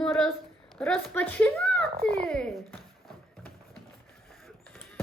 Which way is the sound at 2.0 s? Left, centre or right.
Right.